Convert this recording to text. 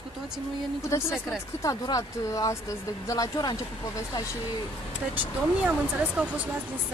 Cu toții, nu e niciun secret. Puteți să ne spuneți cât a durat astăzi, de la ce oră a început povestea și... Deci, domnii am înțeles că au fost luați din